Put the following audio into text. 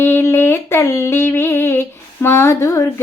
ఏలే తల్లివే మా దుర్గ.